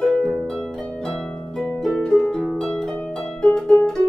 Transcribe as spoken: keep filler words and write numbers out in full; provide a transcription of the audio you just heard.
(no speech)